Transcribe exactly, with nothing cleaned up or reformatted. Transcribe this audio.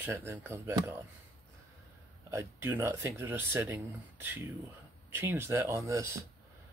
Then comes back on. I do not think there's a setting to change that on this.